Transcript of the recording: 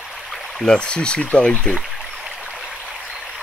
La scissiparité.